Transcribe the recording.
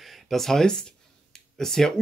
Das heißt, sehr